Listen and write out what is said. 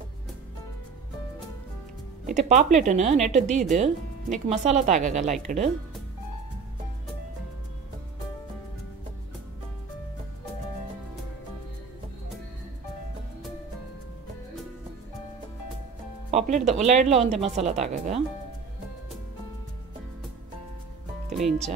ಇತ್ತೆ ಪಾಪ್ಲೆಟನ್ನು ನೆಟ್ಟು ದೀದ್ ನೆಕ್ ಮಸಾಲ ತಾಗಾಗ ಲೈಕ್ಡ್. ಪಾಪ್ಲೆಟ್ ಉಲಾಯ್ಡ್ಲ ಒಂದೇ ಮಸಾಲ ತಾಗಾಗ ಇಂಚ.